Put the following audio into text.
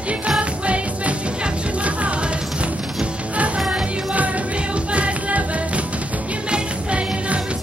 You got ways meant to capture my heart. I heard you are a real bad lover. You made a play and I was.